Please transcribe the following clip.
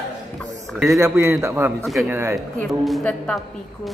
Jadi apa yang you tak faham, you cakap dengan I? Okay. Tetapi ku.